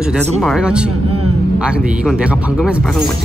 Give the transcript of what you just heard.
그래서 내가 조금 빨갛지? 아, 근데 이건 내가 방금 해서 빨간 거지.